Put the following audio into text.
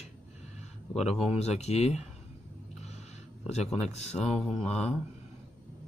Agora vamos aqui fazer a conexão, vamos lá.